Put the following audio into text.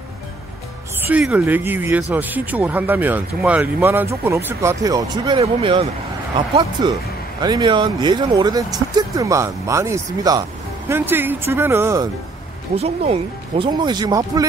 수익을 내기 위해서 신축을 한다면 정말 이만한 조건 없을 것 같아요. 주변에 보면 아파트 아니면 예전 오래된 주택들만 많이 있습니다. 현재 이 주변은 고성동이 지금.